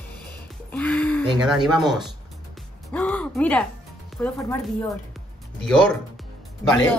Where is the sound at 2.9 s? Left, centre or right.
Centre.